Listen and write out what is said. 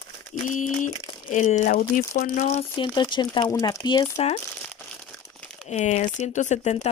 Y el audífono 180 una pieza, 170.